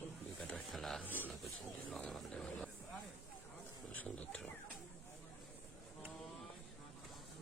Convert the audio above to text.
বিকাটার খেলা মনে করছেন যে লং মারলে ভালো, খুব সুন্দর থ্রো।